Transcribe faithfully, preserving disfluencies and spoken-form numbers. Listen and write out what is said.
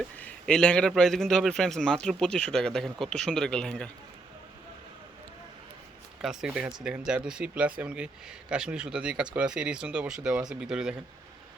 এই লেহেঙ্গাটার প্রাইস কিন্তু হবে ফ্রেন্ডস মাত্র পঁচিশশো টাকা। দেখেন কত সুন্দর একটা লেহেঙ্গা, কাছ থেকে দেখাচ্ছি। দেখেন জারদোসি প্লাস এমনকি কাশ্মীরি সুতা দিয়ে কাজ করা আছে। এর স্টোন তো অবশ্যই দেওয়া আছে ভিতরে দেখেন।